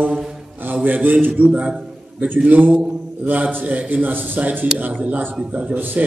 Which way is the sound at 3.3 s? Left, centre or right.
Right.